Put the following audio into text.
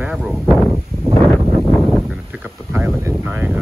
Canaveral. We're going to pick up the pilot at